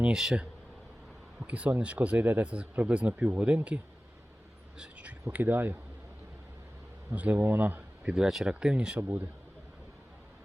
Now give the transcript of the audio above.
Мені ще, поки сонечко зайде, десь приблизно півгодинки. Ще чуть-чуть покидаю. Можливо, вона під вечір активніша буде.